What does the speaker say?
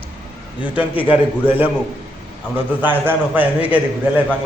U turn কি গাড়ি ঘুরাইলাম? আমরা তো জানো পাই আমি গাড়ি ঘুরাইলাই। বাংলা।